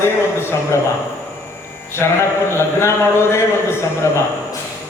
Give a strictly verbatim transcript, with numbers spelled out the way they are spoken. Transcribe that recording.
ಒಂದು ಸಂಭ್ರಮ, ಶರಣಪ್ಪನ ಲಗ್ನ ಮಾಡೋದೇ ಒಂದು ಸಂಭ್ರಮ.